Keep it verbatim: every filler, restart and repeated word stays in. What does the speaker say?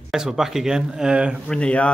Guys, we're back again. Uh, we're in the yard.